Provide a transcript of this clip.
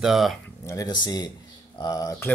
The, let us say,